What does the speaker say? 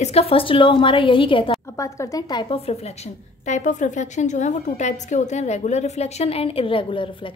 इसका first law हमारा यही कहता है। अब बात करते हैं type of reflection. Type of reflection जो है वो टू टाइप्स के होते हैं, regular reflection and irregular reflection.